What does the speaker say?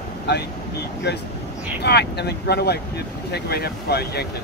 He goes, right, and then run away. You take away him by yank it.